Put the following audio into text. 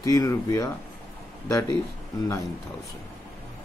3 रुपया, that is 9,000।